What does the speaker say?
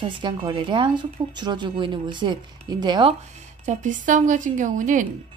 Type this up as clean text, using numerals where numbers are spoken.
24시간 거래량 소폭 줄어들고 있는 모습인데요. 자, 빗썸 같은 경우는